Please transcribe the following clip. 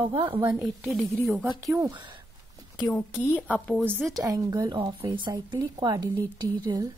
होगा? 180 डिग्री होगा। क्यों? क्योंकि opposite angle of a cyclic quadrilateral।